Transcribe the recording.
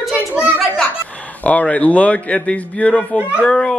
Change, we'll be right back. All right, look at these beautiful girls.